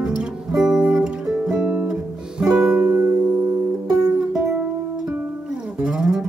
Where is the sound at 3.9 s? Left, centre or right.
Centre.